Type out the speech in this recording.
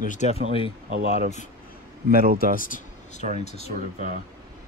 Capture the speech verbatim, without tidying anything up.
There's definitely a lot of metal dust starting to sort of uh,